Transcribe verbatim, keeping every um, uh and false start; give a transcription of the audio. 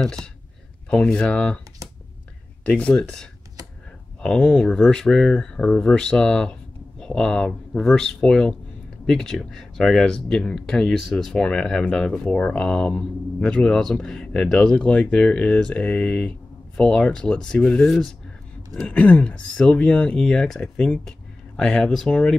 Ponyta, Diglett. Oh, reverse rare or reverse uh, uh, reverse foil Pikachu. Sorry guys, getting kind of used to this format. I haven't done it before. Um, that's really awesome. And it does look like there is a full art, so let's see what it is. Sylveon E X. I think I have this one already.